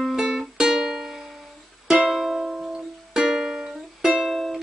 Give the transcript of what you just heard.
(no speech)